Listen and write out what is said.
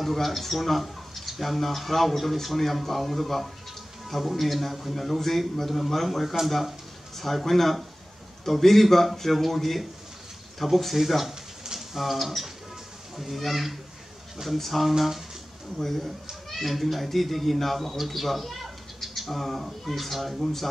ꯑꯗꯨꯒ ꯏꯁꯣꯔꯅ ꯌꯥꯝꯅ ꯍꯔꯥꯎꯒꯗꯕ, ꯏꯁꯣꯔꯅ ꯌꯥꯝ ꯄꯥꯝꯒꯗꯕ ꯊꯕꯛꯅꯦꯅ ꯑꯩꯈꯣꯏꯅ ꯂꯧꯖꯩ꯫ ꯃꯗꯨꯅ ꯃꯔꯝ ꯑꯣꯏꯔꯀꯥꯟꯗ ꯁꯥꯔ ꯑꯩꯈꯣꯏꯅ ꯇꯧꯕꯤꯔꯤꯕ ꯇ꯭ꯔꯦꯕꯣꯒꯤ ꯊꯕꯛꯁꯤꯗ ꯑꯩꯈꯣꯏꯒꯤ ꯌꯥꯝ ꯃꯇꯝ ꯁꯥꯡꯅ ꯑꯩꯈꯣꯏ 1980ꯗꯒꯤ ꯅꯥꯕ ꯍꯧꯔꯛꯈꯤꯕ ꯑꯩꯈꯣꯏ ꯁꯥꯔ ꯏꯕꯣꯝꯆꯥ꯫